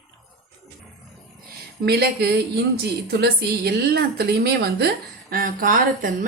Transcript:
மிளகு, இஞ்சி, துளசி எல்லாத்துலேயுமே வந்து காரத்தன்மை.